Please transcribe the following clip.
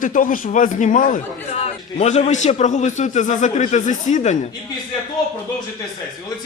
Того, що вас знімали? Може, ви ще проголосуєте за закрите засідання? І після того продовжити сесію. Олексій.